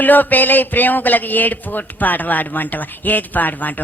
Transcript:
లో పేలై ప్రేమికులకు ఏడు పోటు పాట పాడమంటావా, ఏది పాడమంటావా?